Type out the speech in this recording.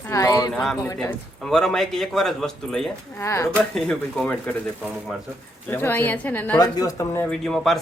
હા, એવી પણ comment આમ ને તેમ. આમ વરમાં એક એક વાર જ વસ્તુ લઈએ. બરોબર, એ પછી કોમેન્ટ કરે છે અમુક માણસો. એટલે જો અહીંયા છે ને થોડાક દિવસ તમને વિડીયોમાં.